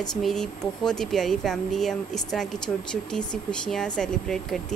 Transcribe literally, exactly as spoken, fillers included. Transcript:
आज मेरी बहुत ही प्यारी फैमिली है, हम इस तरह की छोटी छोटी सी खुशियाँ सेलिब्रेट करती।